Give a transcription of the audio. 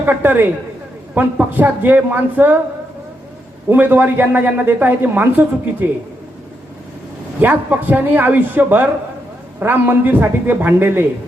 कट्टर आहे, पण पक्षात जे माणसं उमेदवारी ज्यांना ज्यांना देत आहे ते माणसं चुकीचे. याच पक्षाने आयुष्यभर राम मंदिरसाठी ते भांडलेले.